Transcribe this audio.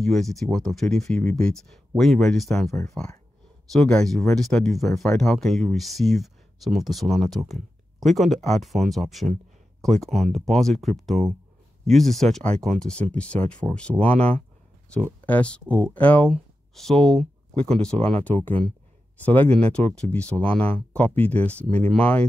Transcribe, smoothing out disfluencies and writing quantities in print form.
USDT worth of trading fee rebates when you register and verify. So guys, you registered, you verified. How can you receive some of the Solana token? Click on the add funds option, click on deposit crypto, use the search icon to simply search for Solana. So SOL, Sol, click on the Solana token, select the network to be Solana, copy this, minimize.